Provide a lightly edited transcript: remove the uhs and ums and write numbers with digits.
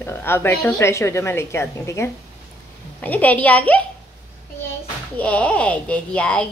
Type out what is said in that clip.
आप बैठो, फ्रेश हो जाओ, मैं लेके आती हूँ, ठीक है? अरे डैडी आ गए? ये डैडी आ।